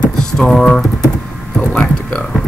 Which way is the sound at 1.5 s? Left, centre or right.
Centre.